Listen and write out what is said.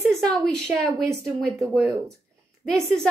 This is how we share wisdom with the world. This is